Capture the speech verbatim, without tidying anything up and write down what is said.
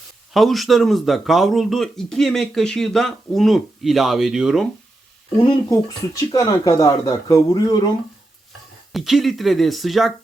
Havuçlarımız da kavruldu. iki yemek kaşığı da unu ilave ediyorum. Unun kokusu çıkana kadar da kavuruyorum. iki litre de sıcak